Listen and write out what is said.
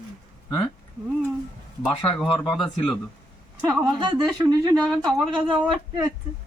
হ্যাঁ, বাসা ঘর বাঁধা ছিল তো। আমার কাছে শুনে শুনে এখন আমার কাছে আবার।